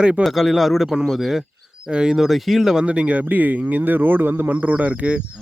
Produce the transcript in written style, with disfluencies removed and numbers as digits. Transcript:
இப்போ தக்காளிலாம் அறுவடை பண்ணும்போது இதோட ஹீல்டில் வந்து நீங்கள் எப்படி இங்கேருந்து ரோடு வந்து மண் ரோடாக இருக்குது.